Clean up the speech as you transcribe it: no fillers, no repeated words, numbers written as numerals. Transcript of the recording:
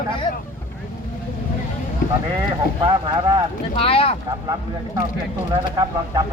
ตอนนี้หงฟ้ามหาราช ไม่พายอ่ะ ครับรับเรือที่เข้าเทียบตุ้นแล้วนะครับลองจับ